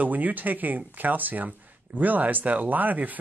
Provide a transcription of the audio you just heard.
So when you're taking calcium, realize that a lot of your